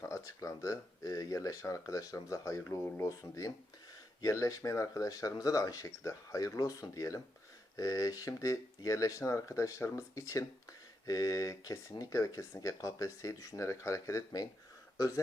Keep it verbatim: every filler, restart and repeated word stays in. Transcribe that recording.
Açıklandı. E, yerleşen arkadaşlarımıza hayırlı uğurlu olsun diyeyim. Yerleşmeyen arkadaşlarımıza da aynı şekilde hayırlı olsun diyelim. E, şimdi yerleşen arkadaşlarımız için e, kesinlikle ve kesinlikle K P S S'yi düşünerek hareket etmeyin. Özel